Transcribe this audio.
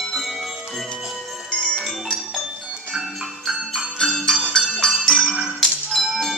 (no speech)